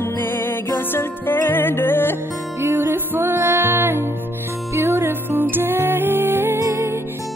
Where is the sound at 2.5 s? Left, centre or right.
Right.